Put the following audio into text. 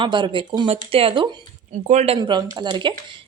ಬರಬೇಕು ಮತ್ತು ಅದು ಗೋಲ್ಡನ್ ಬ್ರೌನ್ ಕಲರ್ಗೆ.